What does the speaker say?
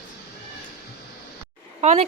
অনেক।